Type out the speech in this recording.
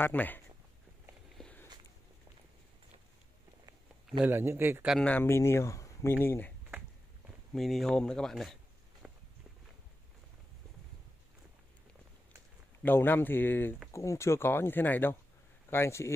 Mát mẻ. Đây là những cái căn mini này, mini home đấy các bạn này. Đầu năm thì cũng chưa có như thế này đâu. Các anh chị.